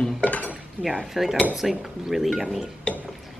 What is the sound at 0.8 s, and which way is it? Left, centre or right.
Speech, right.